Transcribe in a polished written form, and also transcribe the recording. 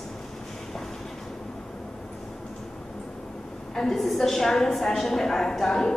And this is the sharing session that I have done.